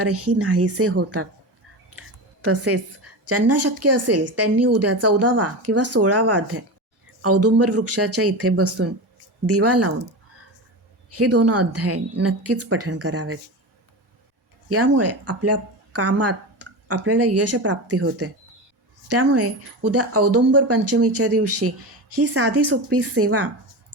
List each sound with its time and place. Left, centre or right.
0.0 s speech: right
2.4 s a woman's voice: right
11.1 s speech: right
14.7 s a woman's voice: right